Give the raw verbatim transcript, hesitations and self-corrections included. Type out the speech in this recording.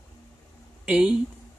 Eight.